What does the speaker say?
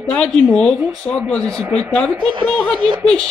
De novo, só 2 5 oitavas e comprar um radinho.